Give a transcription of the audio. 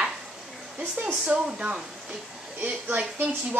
This thing's so dumb. It like thinks you